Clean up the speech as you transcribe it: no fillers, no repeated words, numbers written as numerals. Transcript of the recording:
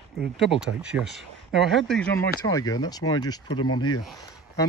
Double takes, yes. Now I had these on my Tiger, and that's why I just put them on here. And